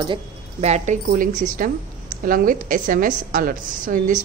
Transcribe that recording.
Project battery cooling system along with SMS alerts. So in this